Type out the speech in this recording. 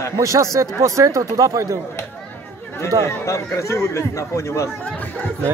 Мы сейчас после этого туда пойдём. Туда. Там красиво выглядит на фоне вас.